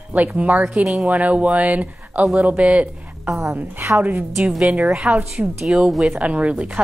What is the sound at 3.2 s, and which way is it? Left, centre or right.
Speech, right.